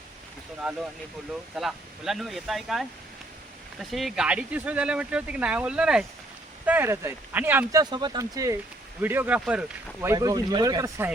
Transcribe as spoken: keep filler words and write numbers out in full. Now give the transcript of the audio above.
तिथून आलो आणि बोललो, चला मुलांनो, येत आहे काय? तशी गाडीची सोय झाल्या म्हटले होते की नाही बोलणार आहे, तयारच आहेत. आणि आमच्यासोबत आमचे व्हिडिओग्राफर वैभवजी निवळकर साहेब.